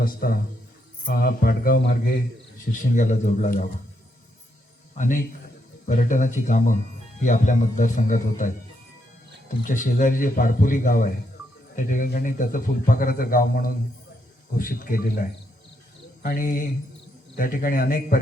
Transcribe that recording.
रस्ता हा पाटगाव मार्गे शिरशिंग्याला जोडला जावा. अनेक पर्यटनाची कामं ही आपल्या मतदारसंघात होत आहेत. तुमच्या शेजारी जे पारपोली गाव आहे, त्या ठिकाणी त्याचं फुलपाखराचं गाव म्हणून घोषित केलेलं आहे आणि त्या ठिकाणी अनेक.